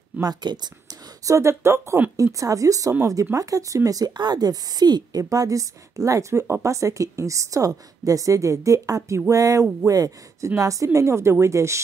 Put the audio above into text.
Market. So they don come interview some of the market women, say how they feel about this light wey Obaseki install. They say they happy well well. So now see many of the way they.